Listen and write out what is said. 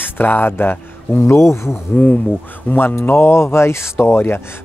Estrada, um novo rumo, uma nova história.